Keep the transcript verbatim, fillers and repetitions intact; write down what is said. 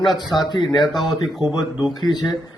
સાથી નેતાઓથી ખૂબ જ દુઃખી છે.